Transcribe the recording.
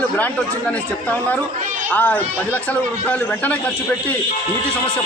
Grant వచ్చిందని చెప్తా ఉన్నారు. ఆ 10 లక్షల రూపాయలు వెంటనే ఖర్చు పెట్టి నీటి సమస్య.